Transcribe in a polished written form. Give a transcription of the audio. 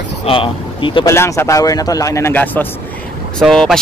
Oo. Dito pa lang sa tower na to, laki na ng gastos. So,